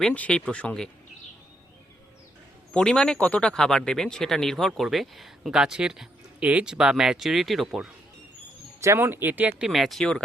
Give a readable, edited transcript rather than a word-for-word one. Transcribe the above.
সেই প্রসঙ্গে। পরিমাণে কতটা খাবার দেবেন সেটা নির্ভর করবে গাছের এজ বা ম্যাচুরিটির ওপর। যেমন এটি একটি ম্যাচিওর।